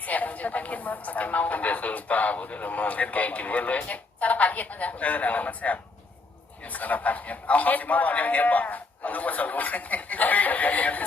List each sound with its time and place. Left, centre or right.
0.0 s speech: left